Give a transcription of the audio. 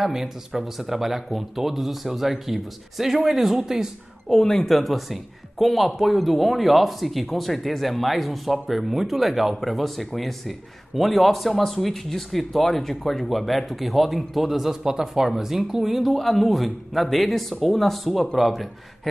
Ferramentas para você trabalhar com todos os seus arquivos, sejam eles úteis ou nem tanto assim. Com o apoio do OnlyOffice, que com certeza é mais um software muito legal para você conhecer. O OnlyOffice é uma suíte de escritório de código aberto que roda em todas as plataformas, incluindo a nuvem, na deles ou na sua própria.